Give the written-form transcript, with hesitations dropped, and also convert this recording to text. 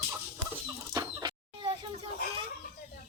রসুন ছুলছি।